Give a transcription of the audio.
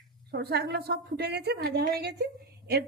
সরষাগুলো সব ফুটে গেছে, ভাজা হয়ে গেছে। এর।